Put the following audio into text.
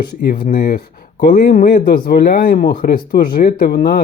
І в них. Коли ми дозволяємо Христу жити в нас,